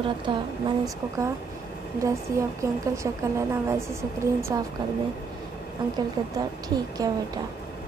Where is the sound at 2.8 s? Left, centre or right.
Centre.